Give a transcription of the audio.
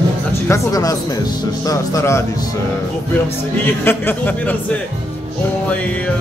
Znači, Kako ga nasmeješ? Šta radiš? Glupiram se. Glupiram se. Ovaj,